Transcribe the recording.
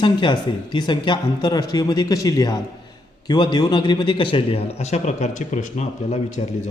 संख्या असेल ती संख्या आंतरराष्ट्रीयमध्ये कशी लिहाल किंवा देवनागरीमध्ये कशा लिहाल, अशा प्रकारचे प्रश्न आपल्याला विचारले जाऊ.